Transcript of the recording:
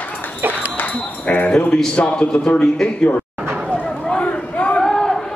And he'll be stopped at the 38-yard.